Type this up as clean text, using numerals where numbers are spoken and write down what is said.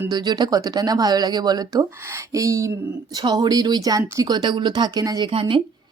সৌন্দর্যটা কতটা না ভালো লাগে বলো তো? এই শহরের ওই যান্ত্রিকতাগুলো থাকে না যেখানে।